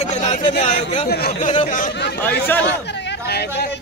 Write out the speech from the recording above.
जनाजे में आए हो क्या?